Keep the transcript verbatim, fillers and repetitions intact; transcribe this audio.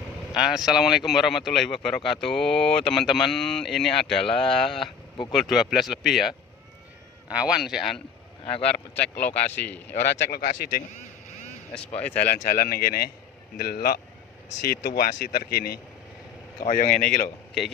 Assalamualaikum warahmatullahi wabarakatuh. Teman-teman, ini adalah pukul dua belas lebih ya. Awan sih an. Aku arep cek lokasi. Ora cek lokasi, ding. Wis pokoke jalan-jalan ning kene, ndelok situasi terkini. Kaya ngene iki lho. Kayak.